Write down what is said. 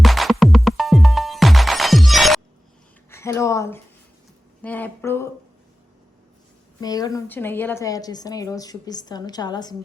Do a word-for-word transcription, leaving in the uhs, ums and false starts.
Hello all, నేను ఎప్పుడు మేగడ నుంచి నెయ్యి ఎలా తయారు చేస్తానో ఈరోజు చూపిస్తాను. చాలా సింపుల్.